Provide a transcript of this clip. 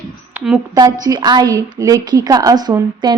मुक्ताची आई लेखिका असून.